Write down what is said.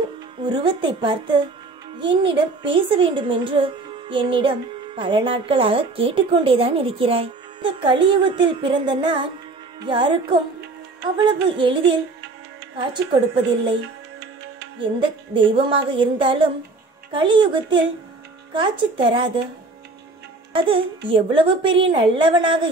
உருவத்தை பார்த்து என்னிடம் பேச வேண்டும் என்று என்னிடம் பல நாட்களாக கேட்டுக்கொண்டேதான் இருக்கிறாய். இந்த கலியுகத்தில் பிறந்த நான் யாருக்கும் அவ்வளவு எளிதில் காட்சி கொடுப்பதில்லை. எந்த தெய்வமாக இருந்தாலும் கலியுகத்தில் காட்சி தராது. அது எவ்வளவு பெரிய நல்லவனாக